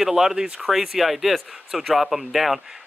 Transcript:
Get a lot of these crazy ideas, so drop them down.